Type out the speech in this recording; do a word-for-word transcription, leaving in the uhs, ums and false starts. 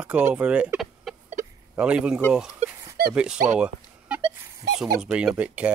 Back over it. I'll even go a bit slower. Someone's been a bit careless.